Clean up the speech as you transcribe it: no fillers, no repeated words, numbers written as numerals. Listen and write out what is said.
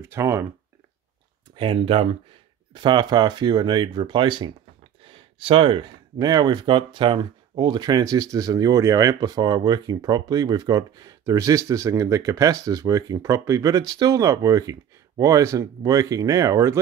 Time, and far, far fewer need replacing. So now we've got all the transistors and the audio amplifier working properly. We've got the resistors and the capacitors working properly, but it's still not working. Why isn't it working now? Or at